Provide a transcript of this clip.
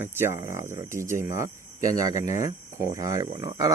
ကြာတာဆိုတော့ဒီချိန်မှာပြန်ညာဂဏန်းခေါ်ထားတယ်ပေါ့နော်အဲ့။